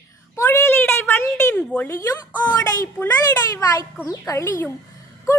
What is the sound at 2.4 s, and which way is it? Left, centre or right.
A child's voice, left.